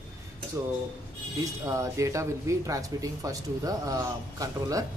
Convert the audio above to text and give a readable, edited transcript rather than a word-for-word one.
So this data will be transmitting first to the controller.